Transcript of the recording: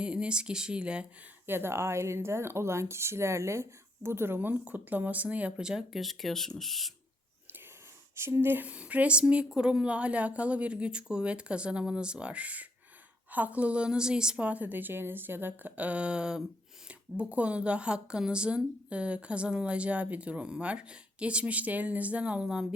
Kişiyle ya da ailenden olan kişilerle bu durumun kutlamasını yapacak gözüküyorsunuz. Şimdi resmi kurumla alakalı bir güç kuvvet kazanımınız var. Haklılığınızı ispat edeceğiniz ya da bu konuda hakkınızın kazanılacağı bir durum var. Geçmişte elinizden alınan